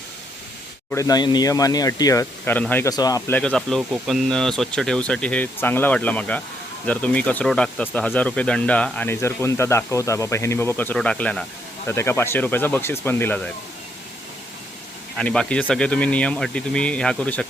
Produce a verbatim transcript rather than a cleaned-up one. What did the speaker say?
थोडे नाही नियम आणि अटी आहेत, कारण हाय कसं आपल्याकच आपलं कोकण अ, स्वच्छ ठेवूसाठी हे चांगला वाटला माका. जर तुम्ही कचरो टाकतास तर हजार रुपये दंडा आणि जर कोणता दाखवता बाबा ह्यानी बाबा कचरो टाकला ना, तर त्याका पाचशे रुपयाचा बक्षीस पण दिला जाईल. आणि बाकीचे सगळे तुम्ही नियम अटी तुम्ही ह्या करू शकता.